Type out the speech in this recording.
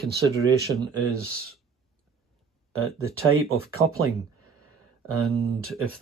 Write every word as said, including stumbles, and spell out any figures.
Consideration is uh, the type of coupling, and if